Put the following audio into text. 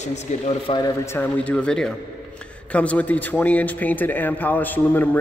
To get notified every time we do a video. Comes with the 20-inch painted and polished aluminum